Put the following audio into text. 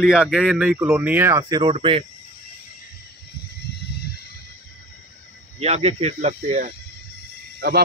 आ गया, ये नई कॉलोनी है हांसी रोड पे, ये आगे खेत लगते हैं। अब।